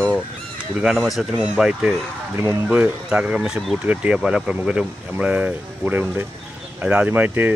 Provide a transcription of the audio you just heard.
ഉദ്ഘാടന മത്സരത്തിന് മുമ്പായിട്ട് ഇതിനു മുമ്പ് താക്കർ കമ്മീഷൻ ബൂട്ട് കെട്ടിയ പല പ്രമുഖരും നമ്മളെ കൂടെയുണ്ട്. അതിലാദ്യമായിട്ട്